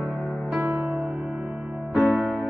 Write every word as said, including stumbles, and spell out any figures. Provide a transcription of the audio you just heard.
(no speech)